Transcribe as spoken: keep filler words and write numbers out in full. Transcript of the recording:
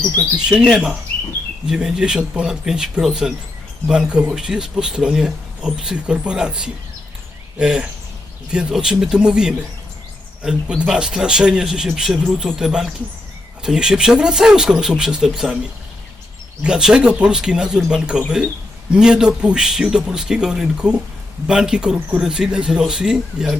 Praktycznie nie ma. dziewięćdziesiąt ponad pięć procent bankowości jest po stronie obcych korporacji. E, więc o czym my tu mówimy? E, dwa, straszenie, że się przewrócą te banki. A to niech się przewracają, skoro są przestępcami. Dlaczego polski nadzór bankowy nie dopuścił do polskiego rynku banki konkurencyjne z Rosji, jak